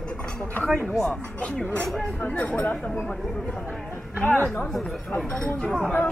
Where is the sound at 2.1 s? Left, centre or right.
Left.